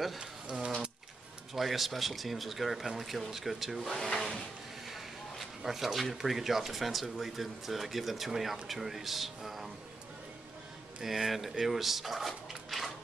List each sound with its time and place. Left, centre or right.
0.2 s speech: right
1.5 s speech: centre
4.1 s a sound: left
4.8 s speech: centre
11.0 s speech: centre